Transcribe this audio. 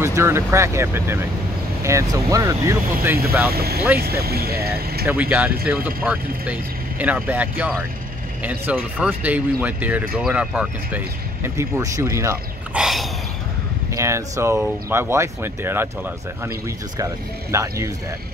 Was during the crack epidemic. And so one of the beautiful things about the place that we got, is there was a parking space in our backyard. And so the first day we went there to go in our parking space, and people were shooting up. And so my wife went there, and I told her, I said, honey, we just got to not use that.